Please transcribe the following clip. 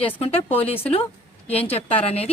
చేసుకుంటే పోలీసులు ఏం చెప్తారనేది.